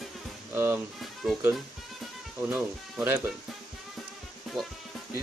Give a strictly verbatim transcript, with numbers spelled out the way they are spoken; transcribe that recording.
Um, broken. Oh no, what happened? What?